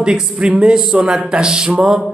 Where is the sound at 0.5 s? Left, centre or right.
Centre.